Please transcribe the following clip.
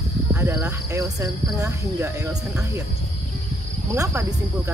Adalah Eosen Tengah hingga Eosen Akhir. Mengapa disimpulkan